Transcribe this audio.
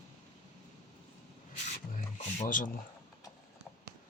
Легенько бажано.